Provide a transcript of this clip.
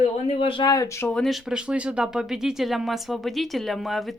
Вони вважають, що вони ж прийшли сюди победителями, освободителями, а в